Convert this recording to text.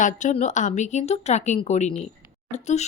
তার জন্য আমি কিন্তু ট্রেকিং করিনি। আর তো।